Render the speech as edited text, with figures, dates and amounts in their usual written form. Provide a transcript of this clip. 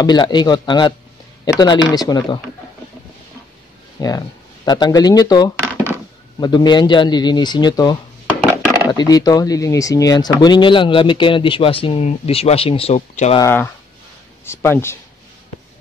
Kabila, ikot, angat. Ito, nalinis ko na to. Yan. Tatanggalin nyo to. Madumi yan dyan, lilinisin nyo to. Pati dito, lilinisin nyo yan. Sabunin nyo lang, gamit kayo ng dishwashing soap tsaka sponge.